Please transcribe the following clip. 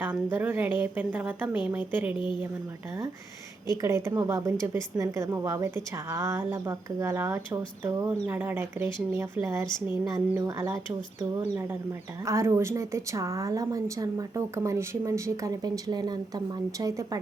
అందరూ రెడీ అయిపోయిన తర్వాత మేమైతే రెడీ అయ్యామన్నమాట. ఇక్కడైతే మా బాబుని చూపిస్తున్నాను కదా, మా బాబు అయితే చాలా బక్కగా అలా చూస్తూ ఉన్నాడు. ఆ డెకరేషన్ని, ఆ ఫ్లవర్స్ని, నన్ను అలా చూస్తూ ఉన్నాడు అనమాట. ఆ రోజునైతే చాలా మంచి అనమాట. ఒక మనిషి మనిషి కనిపించలేనంత మంచు అయితే.